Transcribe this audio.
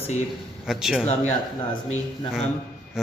अच्छा। इस्लामियात लाजमी, नहम।